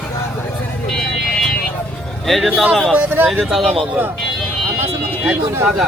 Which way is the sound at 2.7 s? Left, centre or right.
Centre.